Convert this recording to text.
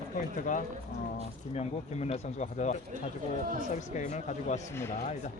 포인트가 김영구, 김은혜 선수가 가지고 서비스 게임을 가지고 왔습니다. 이제.